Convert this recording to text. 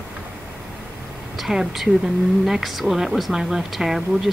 Tab to the next, well, that was my left tab. We'll just